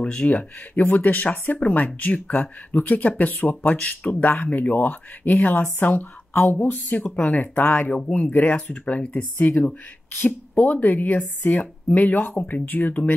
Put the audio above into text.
Eu vou deixar sempre uma dica do que a pessoa pode estudar melhor em relação a algum ciclo planetário, algum ingresso de planeta e signo que poderia ser melhor compreendido,